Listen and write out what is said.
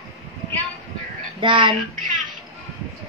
Dan.